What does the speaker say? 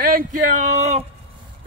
Thank you.